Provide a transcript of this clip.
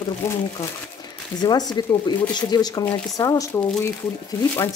По-другому никак. Взяла себе топы. И вот еще девочка мне написала, что Луи Филипп.